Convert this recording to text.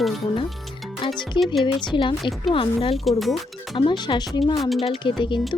করব না। আজকে ভেবেছিলাম একটু আমডাল করব। আমার শাশুড়ি মা আমডাল খেতে কিন্তু